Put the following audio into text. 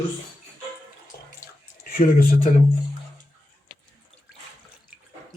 Şöyle gösterelim.